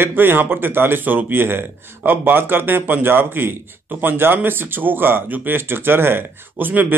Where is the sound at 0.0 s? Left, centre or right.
Right.